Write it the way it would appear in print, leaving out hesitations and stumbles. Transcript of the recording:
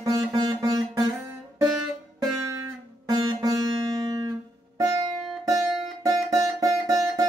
(no speech)